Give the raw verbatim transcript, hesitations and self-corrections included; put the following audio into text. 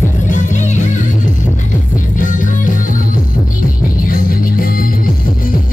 (no speech)